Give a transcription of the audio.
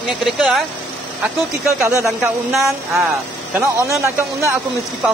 Punya kereta ah. Aku kira kalau langkah unan ah. Kalau owner langkah unan aku mesti.